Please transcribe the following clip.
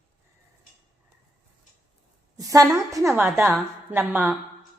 ಸನಾತನವಾದ ನಮ್ಮ.